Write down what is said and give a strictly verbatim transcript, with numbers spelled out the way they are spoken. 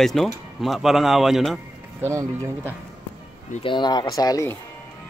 Guys, no? Ma parang awa nyo na. Ito na, videohan kita. Hindi ka na nakakasali.